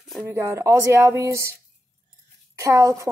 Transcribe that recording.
And we got Ozzie Albies, Cal.